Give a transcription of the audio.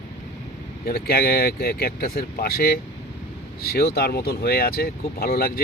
যেন ক্যাকটাসের পাশে সেও তার মতন হয়ে আছে, খুব ভালো লাগছে।